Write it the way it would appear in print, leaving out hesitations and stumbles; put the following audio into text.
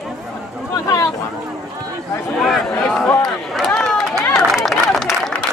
Come on, Kyle. Nice work, nice work. Yeah, way to go.